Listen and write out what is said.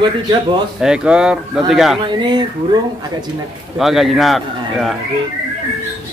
23, Bos. Ekor 23. Nah, cuma ini burung agak jinak. Oh, agak jinak. Ya. Jadi.